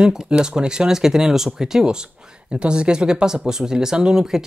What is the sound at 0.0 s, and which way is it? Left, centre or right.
Speech, centre.